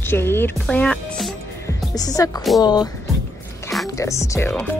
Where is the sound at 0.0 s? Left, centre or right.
Centre.